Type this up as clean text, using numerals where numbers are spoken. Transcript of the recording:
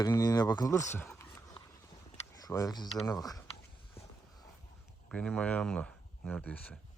Derinliğine bakılırsa şu ayak izlerine bak. Benim ayağımla neredeyse.